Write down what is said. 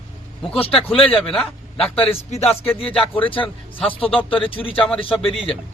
মুখোশটা খুলে যাবে না? ডাক্তার এসপি দাসকে দিয়ে যা করেছেন স্বাস্থ্য দপ্তরে চুরি চামারি সব বেরিয়ে যাবে।